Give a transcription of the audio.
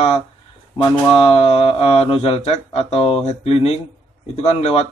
Manual nozzle check atau head cleaning itu kan lewat.